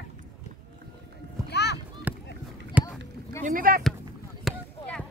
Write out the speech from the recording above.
Yeah. Give me back.